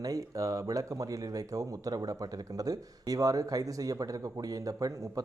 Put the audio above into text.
விளக்கமறியலில் வைக்கவும் உத்தரவிடப்பட்டிருக்கின்றது. இவ்வாறு கைது செய்யப்பட்டிருக்கக்கூடிய இந்த பெண்